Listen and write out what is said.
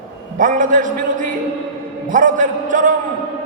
বাংলাদেশ বিরোধী ভারতের চরম।